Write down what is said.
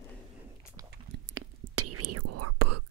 TV or book?